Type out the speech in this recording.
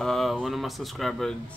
One of my subscribers